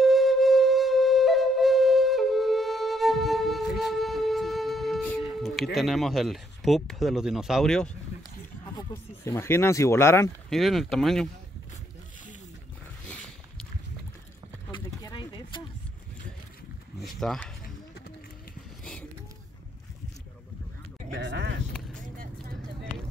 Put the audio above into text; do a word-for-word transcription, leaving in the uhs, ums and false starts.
Aquí tenemos el poop de los dinosaurios. ¿Se imaginan si volaran? Miren el tamaño. Donde quiera hay de esas. Ahí está.